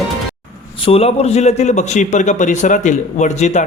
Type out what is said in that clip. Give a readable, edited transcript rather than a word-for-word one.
सोलापूर जिल्ह्यातील बक्षी हिप्परगा परिसरातील वडजी.